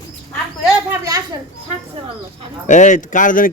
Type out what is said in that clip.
আর এ ভাবি আসেন, শাক ভালো। এই কার জানি।